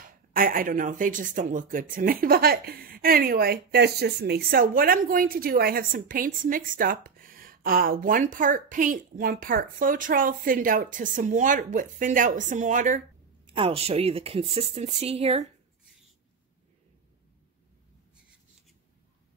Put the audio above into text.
I don't know. They just don't look good to me. But anyway, that's just me. So what I'm going to do, I have some paints mixed up. One part paint, one part Floetrol, thinned out to some water, thinned out with some water. I'll show you the consistency here.